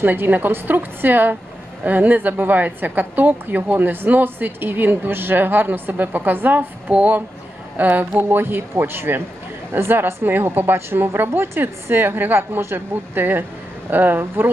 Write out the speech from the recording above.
Надійна конструкція, не забивається каток, його не зносить, і він дуже гарно себе показав по вологій почві. Зараз ми його побачимо в роботі. Це агрегат може бути в